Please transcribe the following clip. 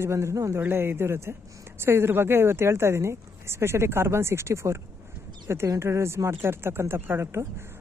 ಬಂದ್ರೂ ಒಂದು ಒಳ್ಳೆ ಇದಿರುತ್ತೆ. ಸೊ ಇದ್ರ ಬಗ್ಗೆ ಇವತ್ತು ಹೇಳ್ತಾ ಇದ್ದೀನಿ. ಎಸ್ಪೆಷಲಿ ಕಾರ್ಬನ್ 64 ಇವತ್ತು ಇಂಟ್ರೊಡ್ಯೂಸ್ ಮಾಡ್ತಾ ಇರ್ತಕ್ಕಂಥ ಪ್ರಾಡಕ್ಟು.